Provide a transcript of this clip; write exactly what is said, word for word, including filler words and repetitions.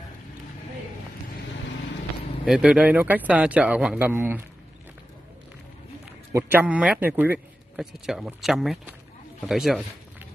Thì từ đây nó cách xa chợ khoảng tầm một trăm mét nha quý vị, cách xa chợ một trăm mét là tới chợ rồi.